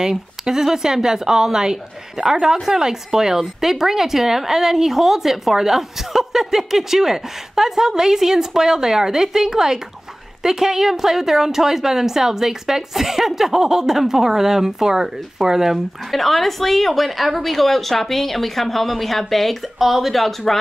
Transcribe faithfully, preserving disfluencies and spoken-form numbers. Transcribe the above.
This is what Sam does all night. Our dogs are like spoiled. They bring it to him and then he holds it for them so that they can chew it. That's how lazy and spoiled they are. They think like they can't even play with their own toys by themselves. They expect Sam to hold them for them, for, for them. And honestly, whenever we go out shopping and we come home and we have bags, all the dogs run.